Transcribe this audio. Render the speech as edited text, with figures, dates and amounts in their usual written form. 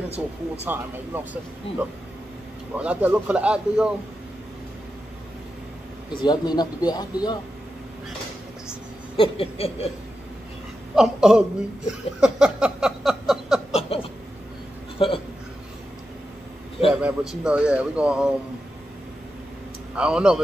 Into a full time, man. You know what I'm saying? Look, bro, I got that look for the actor, yo. Is he ugly enough to be an actor, y'all? I'm ugly. Yeah, man, but you know, yeah, we gonna, I don't know.